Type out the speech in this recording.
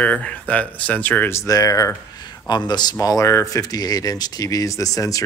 That sensor is there. On the smaller 58-inch TVs, the sensor